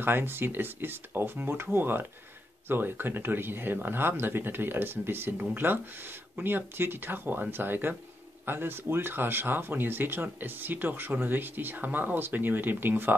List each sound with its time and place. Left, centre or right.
0.0 s speech: right